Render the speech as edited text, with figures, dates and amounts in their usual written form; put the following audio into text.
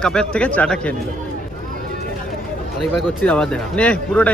কাপের থেকে চাটা খেয়ে নিল। আরেকবার করছি, আবার দেখা। নে পুরোটাই।